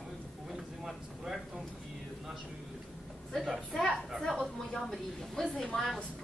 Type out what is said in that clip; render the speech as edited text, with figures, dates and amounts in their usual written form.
Ми повинні займатися проектом і нашою Знаєте, це от моя мрія. Ми займаємось.